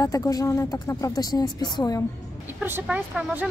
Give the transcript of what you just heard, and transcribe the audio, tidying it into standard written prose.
Dlatego, że one tak naprawdę się nie spisują. I proszę Państwa, możemy